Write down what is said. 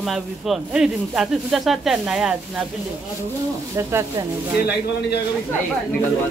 My weave-on. Anything at least desa 10 na yard na village. Desa 10 ebe ahụ. ये light वाला नहीं जाएगा अभी? नहीं, निकलवा।